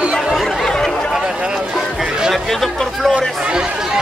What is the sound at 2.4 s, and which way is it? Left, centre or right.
Speech, centre.